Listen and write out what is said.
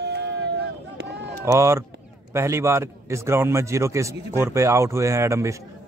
और पहली बार इस ग्राउंड में 0 के स्कोर पे आउट हुए हैं एडम बिस्ट।